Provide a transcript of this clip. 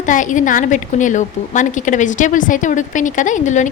ఇది నానబెట్టుకునే లోపు మనకి ఇక్కడ వెజిటేబుల్స్ అయితే ఉడికిపోయినాయి కదా, ఇందులోని.